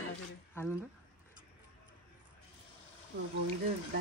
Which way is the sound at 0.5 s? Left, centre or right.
Centre.